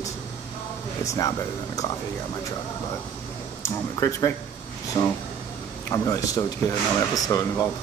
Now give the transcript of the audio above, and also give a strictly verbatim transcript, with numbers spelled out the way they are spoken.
It's not better than the coffee I got in my truck, but um, the crepe's great. So I'm really stoked to get another episode of all.